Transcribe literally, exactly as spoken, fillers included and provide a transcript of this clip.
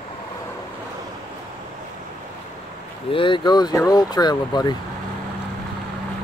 Here goes your old trailer, buddy.